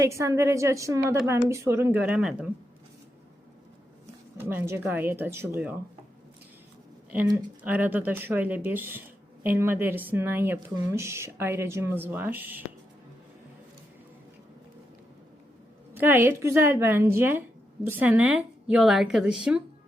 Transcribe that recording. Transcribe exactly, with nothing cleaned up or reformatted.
seksen derece açılmada ben bir sorun göremedim. Bence gayet açılıyor. En arada da şöyle bir elma derisinden yapılmış ayracımız var. Gayet güzel bence. Bu sene yol arkadaşım.